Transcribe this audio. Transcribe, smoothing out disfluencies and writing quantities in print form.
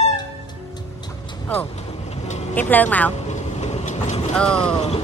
អូគេភ្លើងមកអូ។